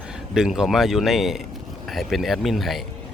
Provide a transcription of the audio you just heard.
ดึงเข้ามาอยู่ในให้เป็นแอดมินให้